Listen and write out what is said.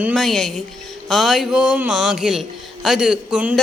உண்மையை ஆய்வோமாகில் அது.